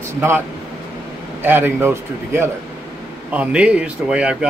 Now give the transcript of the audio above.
It's not adding those two together. On these, the way I've got